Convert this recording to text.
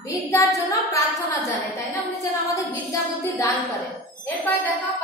বিদ্যার জন্য প্রার্থনা জানাই, তাই না? উনি যেন আমাদের বিদ্যা বুদ্ধি দান করেন। এরপরে দেখো।